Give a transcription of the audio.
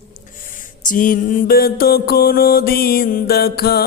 চিনবে তো কোনো দিন দেখা।